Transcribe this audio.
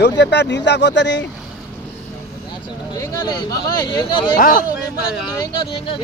ఎవరు చెప్పారు నీళ్ళు తాగొద్దని? ఏం కాదు బాబాయ్, ఏం కాదు, ఏం కాదు, ఏం కాదు, ఏం కాదు.